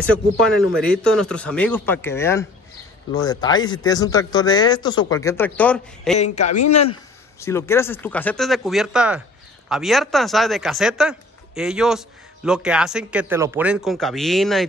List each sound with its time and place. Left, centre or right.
0.0 s speech: centre
6.1 s a man's voice: left
7.3 s speech: centre